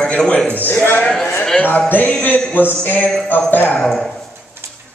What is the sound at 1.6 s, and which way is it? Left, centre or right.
A man's voice, left.